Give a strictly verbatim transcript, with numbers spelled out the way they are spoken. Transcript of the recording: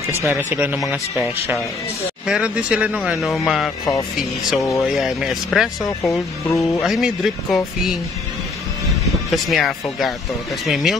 Tapos meron sila ng mga specials. Meron din sila ng ano, mga coffee. So, ayan, may espresso, cold brew, ay may drip coffee. Tapos may affogato. Tapos may milk.